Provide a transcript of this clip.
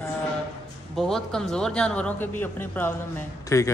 बहुत कमज़ोर जानवरों के भी अपनी प्रॉब्लम है। ठीक है।